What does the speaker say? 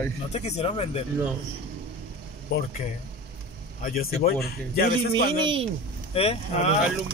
¿No te quisieron vender? No. ¿Por qué? Ah, yo sí voy. ¿Por qué? Y a veces cuando... ¿Eh? Ah.